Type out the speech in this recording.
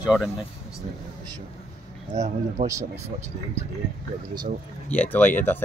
Jordan, nice to meet you. Sure. Well, your boys certainly fought to the end today, got the result. Yeah, delighted. I